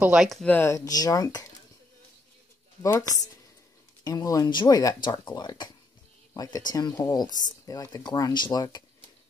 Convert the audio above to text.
Like the junk books and will enjoy that dark look. Like the Tim Holtz, they like the grunge look.